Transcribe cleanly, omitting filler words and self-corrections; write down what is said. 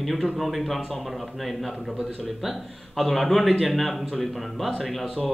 Neutral grounding transformer அப்படின்னா என்ன அப்படின்ற பற்றி சொல்லியிருப்பேன். அதோட அட்வான்டேஜ் என்ன அப்படின்னு சொல்லியிருப்பேன் நண்பா, சரிங்களா? ஸோ